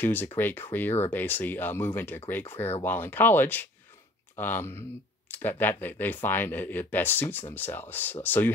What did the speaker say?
Choose a great career or basically move into a great career while in college that they find it best suits themselves. So you